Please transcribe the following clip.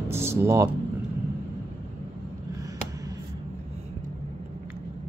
Slot.